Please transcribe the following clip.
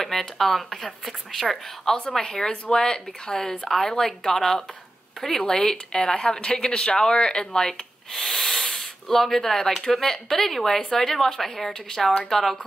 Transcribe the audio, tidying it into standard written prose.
Um, I gotta fix my shirt. Also, my hair is wet because I like got up pretty late and I haven't taken a shower in like longer than I like to admit. But anyway, so I did wash my hair, took a shower, got all clean.